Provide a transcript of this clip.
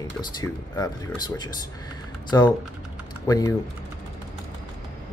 Those two particular switches. So when you